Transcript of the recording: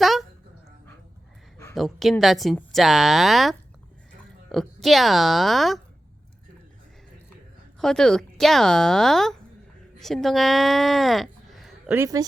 너 웃긴다 진짜. 웃겨. 호두 웃겨. 신동아, 우리 이쁜.